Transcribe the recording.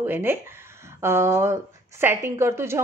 એને સેટિંગ કરતું જવાનું.